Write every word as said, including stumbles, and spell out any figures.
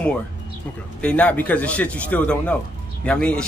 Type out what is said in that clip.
More. Okay. They not, because of shit you still don't know. You know what I mean? It's